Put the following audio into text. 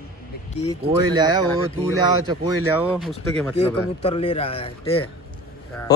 कोई ले आया वो, तू ले आओ, चाहे कोई ले आओ, उससे क्या मतलब है? कबूतर ले रहा है, ते।